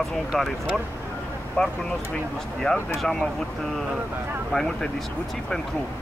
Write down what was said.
Un Carrefour, parcul nostru industrial, deja am avut mai multe discuții pentru